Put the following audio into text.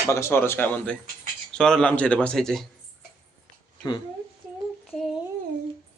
बघा स्वराज काय म्हणतोय. स्वराजला आमच्या इथे बसायचंय.